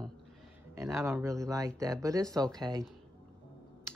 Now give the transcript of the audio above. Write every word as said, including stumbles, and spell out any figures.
And I don't really like that, but it's okay.